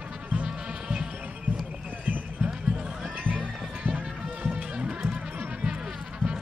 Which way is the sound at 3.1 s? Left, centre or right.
Right.